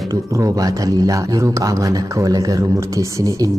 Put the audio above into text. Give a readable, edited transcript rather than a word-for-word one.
Roobaa Taliilaa yeroo qaamaan akka wal agarru murteessine inni.